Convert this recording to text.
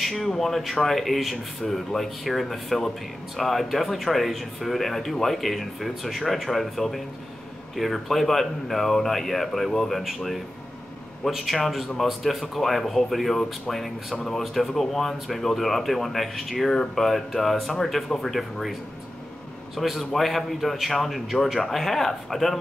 You want to try Asian food, like here in the Philippines? I've definitely tried Asian food, and I do like Asian food, so sure, I tried in the Philippines. Do you have your play button? No, not yet, but I will eventually. Which challenge is the most difficult? I have a whole video explaining some of the most difficult ones. Maybe I'll do an update one next year, but some are difficult for different reasons. Somebody says, why haven't you done a challenge in Georgia? I have. I've done them.